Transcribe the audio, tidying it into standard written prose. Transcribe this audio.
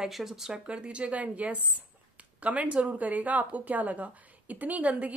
Like share subscribe कर दीजिएगा and yes, comment जरूर करिएगा आपको क्या लगा। इतनी गंदगी।